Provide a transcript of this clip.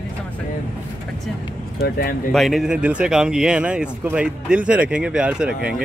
थोड़ा टाइम। भाई ने जिसने दिल से काम किए हैं ना, इसको भाई दिल से रखेंगे, प्यार से रखेंगे।